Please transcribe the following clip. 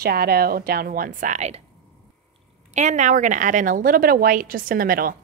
Shadow down one side. And now we're going to add in a little bit of white just in the middle.